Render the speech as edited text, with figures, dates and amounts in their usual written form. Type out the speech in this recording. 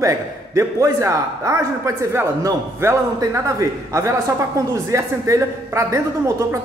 Pega. Depois Júnior, pode ser vela? Não, vela não tem nada a ver. A vela é só para conduzir a centelha para dentro do motor para